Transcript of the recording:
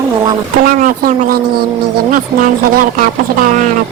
எல்லாமே. துலாம் ராசி அன்பர்களே, நீங்கள் இன்னைக்கு என்ன செஞ்சாலும் சரி, அதுக்கு ஆப்போசிட்டாக தான் நடக்கும்.